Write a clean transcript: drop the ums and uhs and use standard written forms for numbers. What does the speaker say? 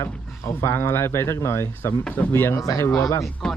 เอาฟางเอาอะไรไปสักหน่อยสำเบียงไปให้วัวบ้าง ก้อน